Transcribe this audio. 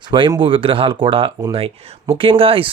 స్వయంభూ విగ్రహాలు కూడా ఉన్నాయి. ముఖ్యంగా ఈ